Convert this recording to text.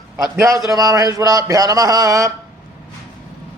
అభ్యాశ్రమామహేశ్వరాభ్యా నమః.